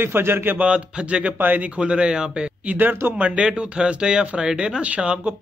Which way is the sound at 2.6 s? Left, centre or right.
Right.